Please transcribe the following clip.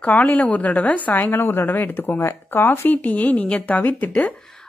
காலையில் ஒரு தடவை, சாயங்காலம் ஒரு தடவை எடுத்துக்கோங்க. காஃபி டீயை நீங்கள் தவிர்த்துட்டு